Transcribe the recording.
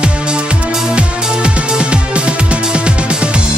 (no speech)